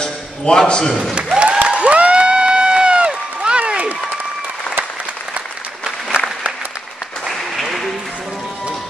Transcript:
Watson. Woo! Waddy!